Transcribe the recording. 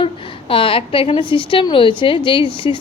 একটা এখানে সিস্টেম রয়েছে, যেই।